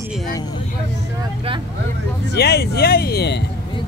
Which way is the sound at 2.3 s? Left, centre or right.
Left.